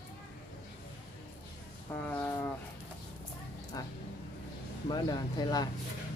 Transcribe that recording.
Made in Thailand.